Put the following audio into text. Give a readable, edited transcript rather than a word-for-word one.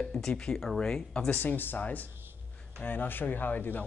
DP array of the same size, and I'll show you how I do that.